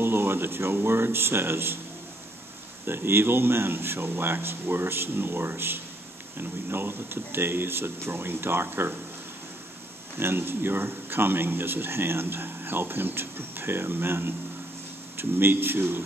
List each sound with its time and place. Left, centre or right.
0.0 s speech: right
2.9 s speech: right
10.1 s speech: right